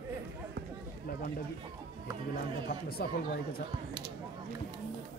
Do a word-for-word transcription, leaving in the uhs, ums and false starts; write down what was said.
गण्डकी यति बेला अङ्क थप्न सफल भएको छ।